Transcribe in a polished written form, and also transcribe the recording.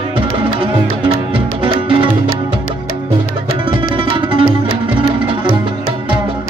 (no speech)